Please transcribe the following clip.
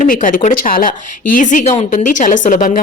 మీకు అది కూడా చాలా ఈజీగా ఉంటుంది, చాలా సులభంగా.